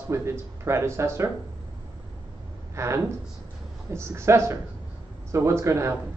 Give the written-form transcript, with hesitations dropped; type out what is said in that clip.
With its predecessor and its successor. So what's going to happen?